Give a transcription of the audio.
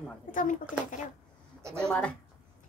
Chowmein पोख्दै रहेछ अरे हौ।